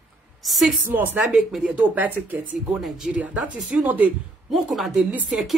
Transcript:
6 months na make Mary Edo buy ticket, e go Nigeria. That is, you know, they make una dey listen.